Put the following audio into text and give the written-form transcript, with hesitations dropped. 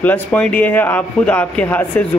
Plus point ये है, आप खुद आपके हाथ से।